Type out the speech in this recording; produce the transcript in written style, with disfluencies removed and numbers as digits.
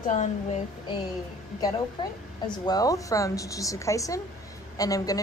Done with a Geto print as well from Jujutsu Kaisen, and I'm going to